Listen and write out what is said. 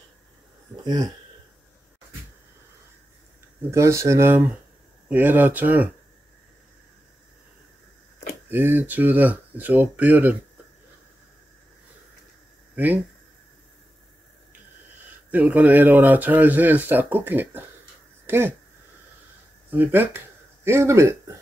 Okay. Guys, and we add our taro into the, it's all peeled and thing. Then we're gonna add all our taros here and start cooking it. Okay. I'll be back in a minute.